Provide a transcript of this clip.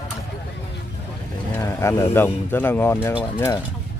Đấy nha, ăn ở đồng rất là ngon nha các bạn nhá.